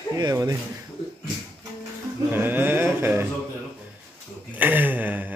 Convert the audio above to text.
Nge mawni. He.